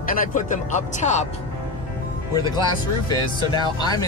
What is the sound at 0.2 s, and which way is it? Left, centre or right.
Speech, left.